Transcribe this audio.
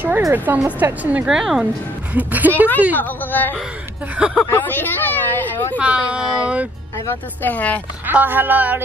Shorter, it's almost touching the ground. Say hi, Paola. I want to say hi. I want to say hi. Oh, hello.